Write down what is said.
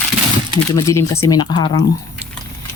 Medyo madilim kasi may nakaharang.